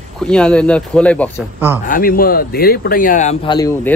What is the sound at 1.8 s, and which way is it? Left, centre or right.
Speech, left.